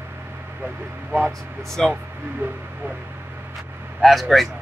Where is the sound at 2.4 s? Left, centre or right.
Right.